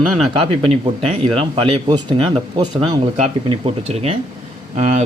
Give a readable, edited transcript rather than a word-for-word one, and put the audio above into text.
நான் காப்பி பண்ணி போட்டேன். இதெல்லாம் பழைய போஸ்ட்டுங்க. அந்த போஸ்ட்டை தான் உங்களுக்கு காப்பி பண்ணி போட்டு வச்சுருக்கேன்.